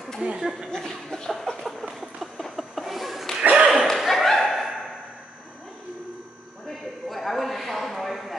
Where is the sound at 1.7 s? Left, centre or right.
Centre.